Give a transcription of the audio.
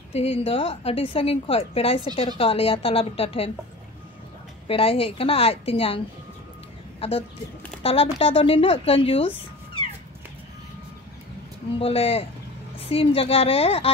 ᱛᱮᱦᱮᱧ ᱫᱚ ᱟᱹᱰᱤ ᱥᱟᱺᱜᱤᱧ ᱠᱷᱚᱡ ᱯᱮᱲᱟᱭ ᱥᱮᱴᱮᱨ ᱠᱟᱣᱟᱫ ᱞᱮᱭᱟ ᱛᱟᱞᱟ ᱵᱮᱴᱟ ᱴᱷᱮᱱ᱾ ᱯᱮᱲᱟᱭ ᱦᱮᱡ ᱠᱟᱱᱟ ᱟᱡ ᱛᱮᱧᱟᱝ᱾ ᱟᱫᱚ ᱛᱟᱞᱟ ᱵᱮᱴᱟ ᱫᱚ ᱱᱤᱱᱟᱹᱜ ᱠᱚᱧᱡᱩᱥ, ᱵᱚᱞᱮ ᱥᱤᱢ ᱡᱟᱭᱜᱟ ᱨᱮ᱾